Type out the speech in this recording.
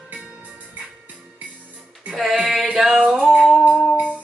Về đâu?